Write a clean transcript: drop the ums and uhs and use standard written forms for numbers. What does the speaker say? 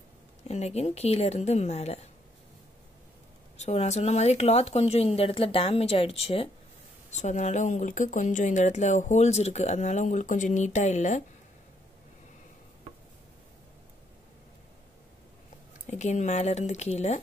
And again கீழேருந்து மேலே. So நான் சொன்ன மாதிரி கிளாத் கொஞ்சம் இந்த இடத்துல டேமேஜ் ஆகிடுச்சு. ஸோ அதனால் உங்களுக்கு கொஞ்சம் இந்த இடத்துல ஹோல்ஸ் இருக்குது, அதனால் உங்களுக்கு கொஞ்சம் நீட்டாக இல்லை. அகெயின் மேலேருந்து கீழே.